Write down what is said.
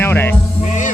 นวใด มี